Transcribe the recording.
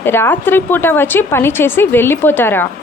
రాత్రిపూట వచ్చి పని చేసి వెళ్ళిపోతారా?